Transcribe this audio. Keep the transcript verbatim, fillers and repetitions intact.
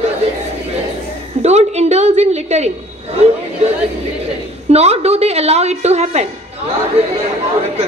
Don't indulge in littering, nor do they allow it to happen.